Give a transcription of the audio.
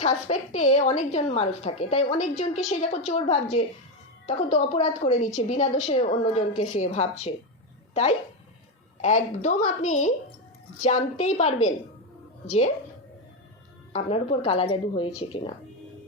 সাসপেক্টে অনেকজন মানুষ থাকে, তাই অনেকজনকে সে যখন চোর ভাবছে তখন তো অপরাধ করে নিচ্ছে, বিনা দোষে অন্যজনকে সে ভাবছে। তাই একদম আপনি জানতেই পারবেন যে আপনার উপর কালা জাদু হয়েছে কিনা।